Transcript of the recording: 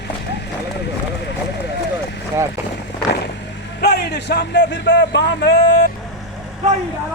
Right সামনে ফিরবে বামে। রাইট।